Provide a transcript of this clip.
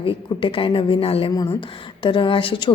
कुठे काय नवीन आले म्हणून. तर असे.